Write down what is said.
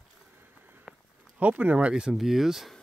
Hoping there might be some views.